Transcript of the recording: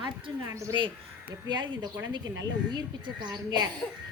மாற்றுங்க ஆண்டவரே. எப்படியாவது இந்த குழந்தைக்கு நல்ல உயிர் பிச்சை தாருங்க.